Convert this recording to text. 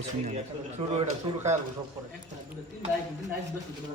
শুরু এটা শুরু খাই সব পরে।